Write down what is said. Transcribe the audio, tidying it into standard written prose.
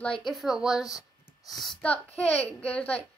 Like if it was stuck here, it goes like.